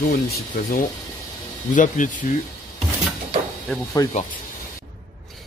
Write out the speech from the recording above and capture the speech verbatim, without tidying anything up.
Jaune ici présent. Vous appuyez dessus et vos feuilles partent.